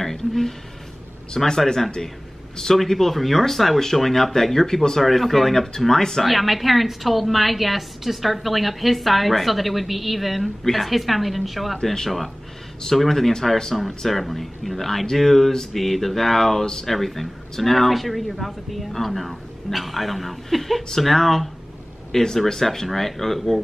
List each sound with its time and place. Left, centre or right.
0.0 s a sound: centre
1.4 s a woman's voice: centre
5.0 s a woman's voice: centre
6.2 s a woman's voice: centre
11.8 s speech: centre
12.9 s a woman's voice: centre
22.1 s speech: centre